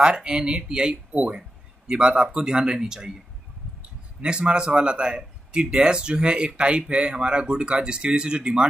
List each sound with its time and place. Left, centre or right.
0.0 s speech: centre
1.1 s speech: right
4.2 s speech: right